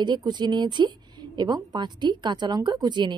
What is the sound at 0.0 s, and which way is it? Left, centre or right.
A woman's voice, centre.